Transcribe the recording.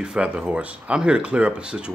Featherhorse. I'm here to clear up a situation.